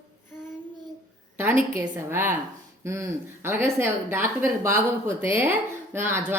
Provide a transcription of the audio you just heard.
Tonic వేసావా? అలాగే doctor దగ్గర బాగోకపోతే ఆ.